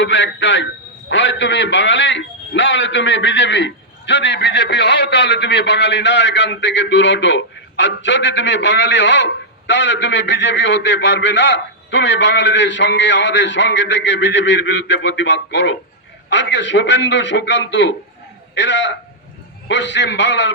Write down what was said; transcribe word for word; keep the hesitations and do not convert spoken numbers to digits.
একটাই, হয় তুমি বাঙালি, না হলে তুমি বিজেপি। যদি বিজেপি হও তাহলে তুমি বাঙালি না, এখান থেকে দূর হটো। আর যদি তুমি বাঙালি হও তাহলে তুমি বিজেপি হতে পারবে না। তুমি বাঙালিদের সঙ্গে, আমাদের সঙ্গে থেকে বিজেপির বিরুদ্ধে প্রতিবাদ করো। আজকে শুভেন্দু, সুকান্ত এরা পশ্চিম বাংলার।